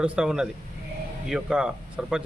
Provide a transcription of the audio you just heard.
నడుస్తూ ఉన్నది. ఈ యొక్క సర్పంచ్.